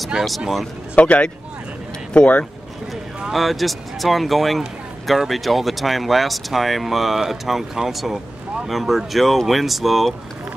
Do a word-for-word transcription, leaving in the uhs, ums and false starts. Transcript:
Past month. Okay. Four. Uh, just it's ongoing garbage all the time. Last time, uh, a town council member, Joe Winslow,